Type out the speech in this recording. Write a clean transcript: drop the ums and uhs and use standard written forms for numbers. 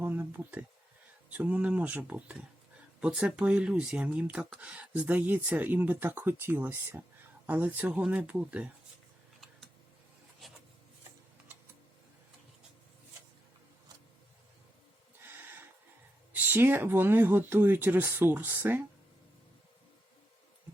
Не бути. Цьому не може бути. Бо це по ілюзіям, їм так здається, їм би так хотілося. Але цього не буде. Ще вони готують ресурси.